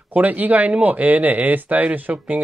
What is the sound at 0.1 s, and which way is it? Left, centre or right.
Speech, right.